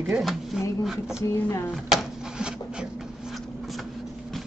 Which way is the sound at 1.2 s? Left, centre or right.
Left.